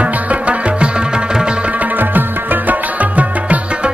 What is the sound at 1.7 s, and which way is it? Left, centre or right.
Music, right.